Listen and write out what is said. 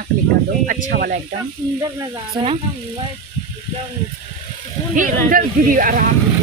Click कर दो, अच्छा वाला एकदम। सुंदर नजारा। सुना? एकदम मस्त, एकदम सुकून मिल रहा है। उधर दीदी आराम।